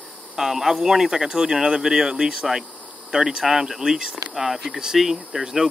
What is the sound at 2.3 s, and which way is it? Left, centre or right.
Speech, centre.